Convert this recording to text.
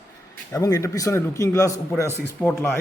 এবং এটা পিছনে লুকিং গ্লাস, উপরে আছে স্পট লাইট।